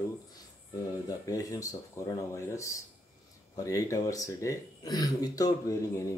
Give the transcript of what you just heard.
The patients of coronavirus for 8 hours a day without wearing any.